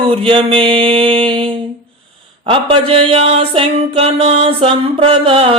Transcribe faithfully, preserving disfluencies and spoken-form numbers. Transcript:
మే అపజయా శంకనా సంప్రదాయ.